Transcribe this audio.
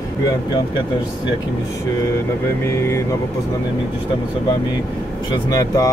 Biłem piątkę też z jakimiś nowymi, nowo poznanymi gdzieś tam osobami przez neta.